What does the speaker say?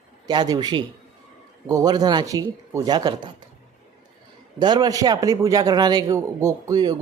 त्या दिवशी गोवर्धनाची पूजा करतात. दरवर्षी आपली पूजा करणारे.